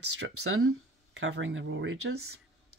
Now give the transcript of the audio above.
Strips in, covering the raw edges.